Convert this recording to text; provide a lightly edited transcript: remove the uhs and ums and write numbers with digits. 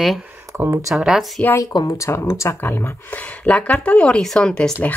Con mucha gracia y con mucha, mucha calma. La carta de horizontes.